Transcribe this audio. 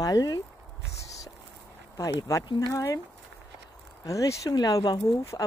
Wald bei Wattenheim Richtung Lauberhof.